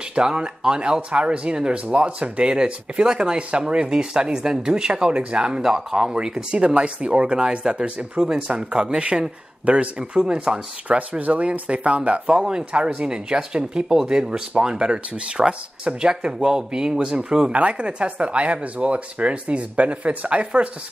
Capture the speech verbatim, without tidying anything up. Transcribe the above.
Done on, on L-tyrosine, and there's lots of data. It's, if you like a nice summary of these studies, then do check out examine dot com, where you can see them nicely organized, that there's improvements on cognition, there's improvements on stress resilience. They found that following tyrosine ingestion, people did respond better to stress. Subjective well-being was improved, and I can attest that I have as well experienced these benefits. I first